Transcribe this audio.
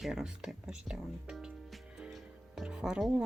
Рости. Бачите, вони такі перфоровані.